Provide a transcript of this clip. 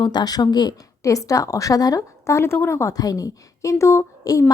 তার সঙ্গে টেস্টটা অসাধারণ, তাহলে তো কোনো কথাই নেই। কিন্তু এই।